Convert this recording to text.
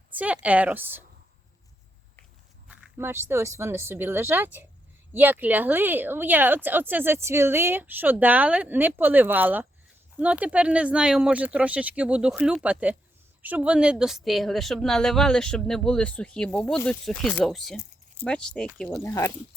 Це Ерос. Бачите, ось вони собі лежать. Як лягли, я оце зацвіли, що дали, не поливала. Ну, а тепер не знаю, може, трошечки буду хлюпати, щоб вони достигли, щоб наливали, щоб не були сухі, бо будуть сухі зовсім. Бачите, які вони гарні.